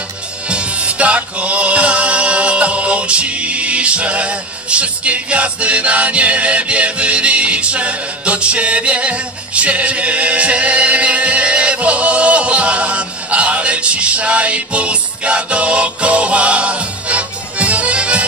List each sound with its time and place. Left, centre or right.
0.5 s music: right